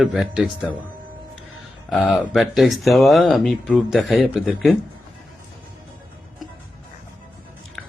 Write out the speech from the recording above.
VAT tax দেওয়া, VAT tax দেওয়া আমি প্রুফ দেখাই আপনাদেরকে।